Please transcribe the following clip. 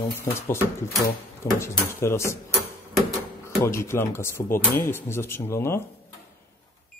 Ją w ten sposób tylko nacisnąć. Teraz chodzi klamka swobodnie, jest niezasprzęglona.